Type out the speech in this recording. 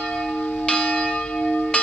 (no speech)